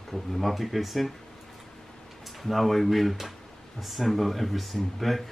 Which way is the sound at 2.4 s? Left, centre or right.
Centre.